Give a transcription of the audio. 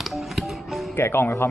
แกะกล่องไปพร้อม